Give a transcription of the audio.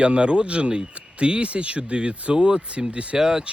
Я народжений в 1970.